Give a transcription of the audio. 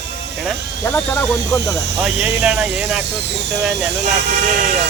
ಅಣ್ಣ? ಎಲ್ಲ ಚೆನ್ನಾಗಿ ಹೊಂದ್ಕೊಂತವೆ. ಏನಿಲ್ಲ ಅಣ್ಣ, ಏನ್ ಹಾಕ್ತು ತಿಂತವೆ, ನೆಲಲ್ಲಿ ಹಾಕ್ಬಿಟ್ಟು.